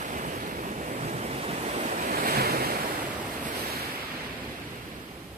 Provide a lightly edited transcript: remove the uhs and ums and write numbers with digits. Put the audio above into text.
(no speech)